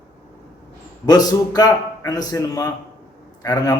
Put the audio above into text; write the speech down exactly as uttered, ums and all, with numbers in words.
Bazooka എന്ന cinema ഇറങ്ങാൻ.